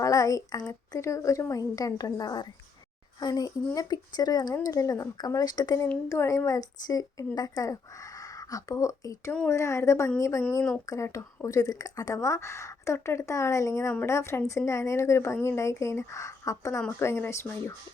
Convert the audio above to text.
ആളായി, അങ്ങനത്തെ ഒരു മൈൻഡാണ് കേട്ടോ ഉണ്ടാവാറ്. അങ്ങനെ ഇന്ന പിക്ചർ അങ്ങനെയൊന്നുമില്ലല്ലോ, നമുക്ക് നമ്മളെ ഇഷ്ടത്തിന് എന്ത് വേണമെങ്കിലും വരച്ച് ഉണ്ടാക്കാമല്ലോ. അപ്പോൾ ഏറ്റവും കൂടുതൽ ആരുടെ ഭംഗി ഭംഗി നോക്കലാട്ടോ ഒരിത്. അഥവാ തൊട്ടടുത്ത ആളല്ലെങ്കിൽ നമ്മുടെ ഫ്രണ്ട്സിന്റെ ആരുടെയെങ്കിലുമൊക്കെ ഒരു ഭംഗി ഉണ്ടായി കഴിഞ്ഞാൽ അപ്പോൾ നമുക്ക് ഭയങ്കര വിഷമമായി, അയ്യോ.